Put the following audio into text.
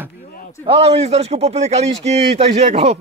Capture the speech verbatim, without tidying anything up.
Ale oni si trošku popili kalíšky, takže jako.